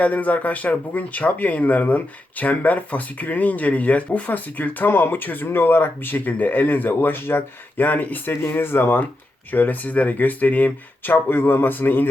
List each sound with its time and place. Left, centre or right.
0.0 s speech: left
7.9 s speech: left
9.5 s speech: left